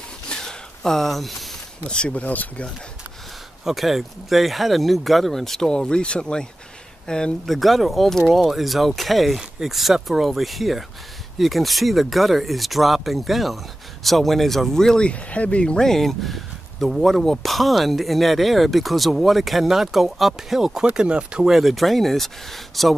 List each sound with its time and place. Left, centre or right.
0.3 s a sound: centre
1.9 s speech: centre
3.6 s speech: centre
7.4 s speech: centre
21.5 s speech: centre